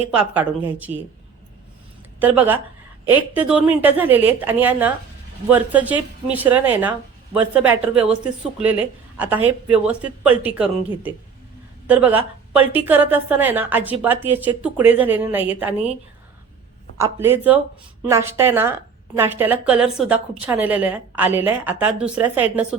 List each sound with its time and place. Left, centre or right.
0.1 s speech: centre
2.1 s a woman's voice: centre
17.0 s a woman's voice: centre